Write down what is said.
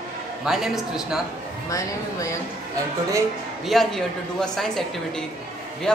My name is Krishna. My name is Mayank. And today we are here to do a science activity. We are